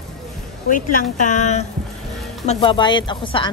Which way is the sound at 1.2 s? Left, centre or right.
Left.